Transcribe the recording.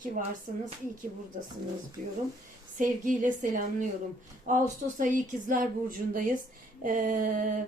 Ki varsınız, iyi ki buradasınız diyorum. Sevgiyle selamlıyorum. Ağustos ayı İkizler Burcu'ndayız.